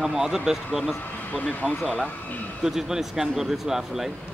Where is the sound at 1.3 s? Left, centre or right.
Left.